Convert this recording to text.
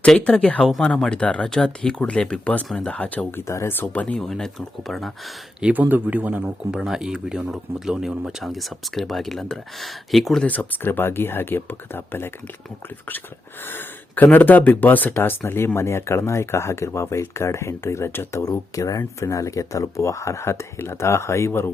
ಚೈತ್ರಗೆ ಅವಮಾನ ಮಾಡಿದ ರಜತ್ ಈ ಕೂಡಲೇ ಬಿಗ್ ಬಾಸ್ ಮನೆಯಿಂದ ಆಚೆ ಹೋಗಿದ್ದಾರೆ. ಸೊ ಬನ್ನಿ, ಏನಾಯ್ತು ನೋಡ್ಕೊಂಬರೋಣ. ಈ ಒಂದು ವಿಡಿಯೋವನ್ನು ನೋಡ್ಕೊಂಬರೋಣ. ಈ ವಿಡಿಯೋ ನೋಡೋಕೆ ಮೊದಲು ನೀವು ನಮ್ಮ ಚಾನಲ್ಗೆ ಸಬ್ಸ್ಕ್ರೈಬ್ ಆಗಿಲ್ಲ ಅಂದರೆ ಈ ಕೂಡಲೇ ಸಬ್ಸ್ಕ್ರೈಬ್ ಆಗಿ, ಹಾಗೆ ಪಕ್ಕದ bell icon click ಮಾಡ್ಕೊಳ್ಳಿ ವೀಕ್ಷಕರೇ. ಕನ್ನಡದ ಬಿಗ್ ಬಾಸ್ ಟಾಸ್ಕ್ನಲ್ಲಿ ಮನೆಯ ಖಳನಾಯಕ ಆಗಿರುವ wild card entry Rajat ಅವರು ಗ್ರ್ಯಾಂಡ್ ಫಿನಾಲೆಗೆ ತಲುಪುವ ಅರ್ಹತೆ ಇಲ್ಲದ ಐವರು.